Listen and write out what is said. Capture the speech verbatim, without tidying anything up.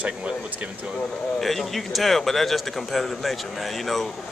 Taking what, what's given to him. Yeah, you, you can tell, but that's just the competitive nature, man. You know,